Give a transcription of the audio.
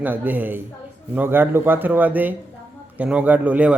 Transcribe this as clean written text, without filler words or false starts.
ના બેહે, નો ગાડલું પાથરવા દે કે નો ગાડલું લેવા.